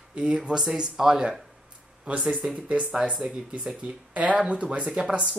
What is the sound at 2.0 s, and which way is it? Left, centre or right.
Speech, right.